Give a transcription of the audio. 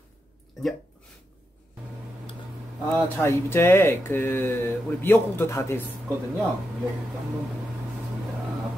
안녕. 아, 자, 이제 우리 미역국도 다 됐거든요. 미역국도 한번 보겠습니다.